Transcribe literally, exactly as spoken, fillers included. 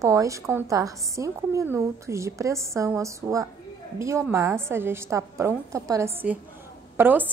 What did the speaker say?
Após contar cinco minutos de pressão, a sua biomassa já está pronta para ser processada.